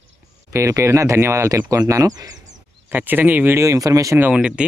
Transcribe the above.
పేరు పేరున ధన్యవాదాలు తెలుపుకుంటున్నాను. ఖచ్చితంగా ఈ వీడియో ఇన్ఫర్మేషన్గా ఉండిద్ది.